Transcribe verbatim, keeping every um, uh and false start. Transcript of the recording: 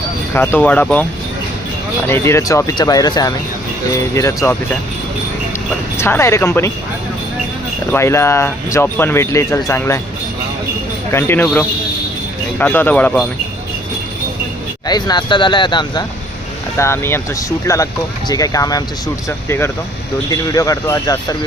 खातो वडापाव आणि धीरजच्या ऑफिसच्या बाहेरच आहे आम्ही. हे धीरजचं ऑफिस आहे, पण छान आहे रे कंपनी. तर भाईला जॉब पण भेटली, चल चांगला आहे. Continue bro. खातो आता वडापाव आम्ही. काहीच नाश्ता झाला आहे आता आमचा. आता आम्ही आमचं शूटला लागतो. जे काही काम आहे आमचं शूटचं ते करतो. दोन तीन व्हिडिओ काढतो आज जास्त.